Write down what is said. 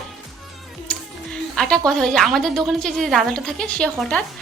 একটা কথা হয়েছে, আমাদের দোকানে যে দাদাটা থাকে সে হঠাৎ।